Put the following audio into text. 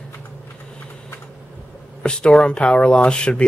Restore on power loss should be